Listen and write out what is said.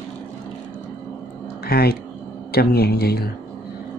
200.000 vậy là.